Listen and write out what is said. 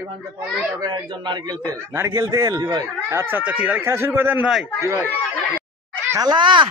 ভাঙতে পারলেই পাবে একজন নারকেল তেল। নারকেল তেল। জি ভাই। আচ্ছা আচ্ছা, ঠিক আছে, খেলা শুরু করে দেন ভাই। জি ভাই। খেলা।